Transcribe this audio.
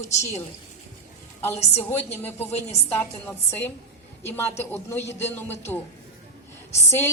Хотіли. Але сьогодні ми повинні стати над цим і мати одну єдину мету. Сильну.